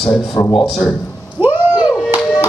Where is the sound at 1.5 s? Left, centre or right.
Left.